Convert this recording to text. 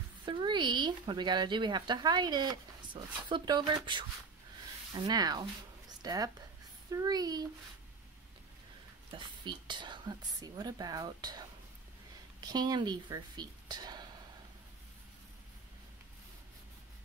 Three, what do we gotta do? We have to hide it. So let's flip it over. And now, step three, the feet. Let's see, what about candy for feet?